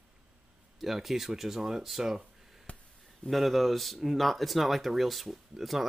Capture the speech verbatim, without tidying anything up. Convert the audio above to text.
uh, key switches on it, so none of those. Not it's not like the real. It's not.